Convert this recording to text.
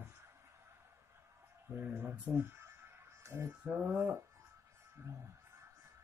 Oke, langsung. Eco. Nah.